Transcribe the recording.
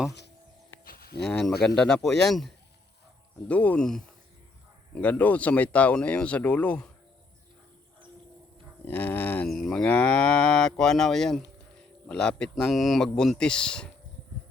Yan, maganda na po yan. Doon. Hanggang doon sa may tao na yun sa dulo. Yan, mga kuha na yan. Malapit nang magbuntis.